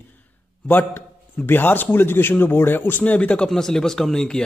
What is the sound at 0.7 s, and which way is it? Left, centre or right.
A man's voice, left.